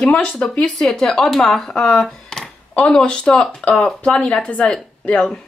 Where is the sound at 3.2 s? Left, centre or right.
Centre.